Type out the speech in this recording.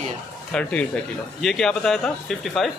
30 रुपये किलो। ये क्या बताया था? 55?